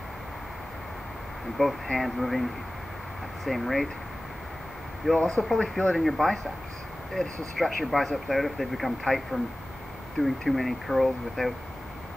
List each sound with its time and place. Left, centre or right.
1.6 s speech: centre
5.1 s speech: centre
5.9 s speech: centre